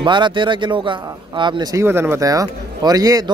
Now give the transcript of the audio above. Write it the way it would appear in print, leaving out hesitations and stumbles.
12-13 kilo का आपने सही वजन बताया। और ये।